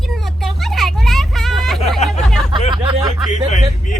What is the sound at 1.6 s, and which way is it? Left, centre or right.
Hubbub, centre.